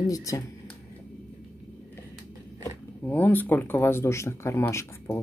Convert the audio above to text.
Видите? Вон сколько воздушных кармашков получилось.